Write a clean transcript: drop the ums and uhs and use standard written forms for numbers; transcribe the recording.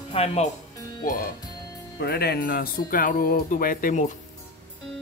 Hai màu của đèn Suka Audio Tube T1.